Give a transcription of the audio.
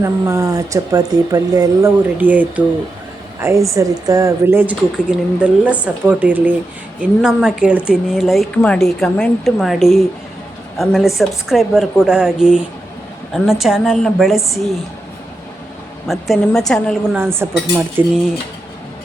ನಮ್ಮ ಚಪಾತಿ ಪಲ್ಯ ಎಲ್ಲವೂ ರೆಡಿ ಆಯಿತು. I Sarita village ಕುಕ್ಕಿಗೆ ನಿಮ್ಮದೆಲ್ಲ ಸಪೋರ್ಟ್ ಇರಲಿ. ಇನ್ನೊಮ್ಮೆ ಕೇಳ್ತೀನಿ, ಲೈಕ್ ಮಾಡಿ, ಕಮೆಂಟ್ ಮಾಡಿ, ಆಮೇಲೆ ಸಬ್ಸ್ಕ್ರೈಬರ್ ಕೂಡ ಆಗಿ ನನ್ನ ಚಾನಲ್ನ ಬೆಳೆಸಿ. ಮತ್ತು ನಿಮ್ಮ ಚಾನಲ್ಗೂ ನಾನು ಸಪೋರ್ಟ್ ಮಾಡ್ತೀನಿ.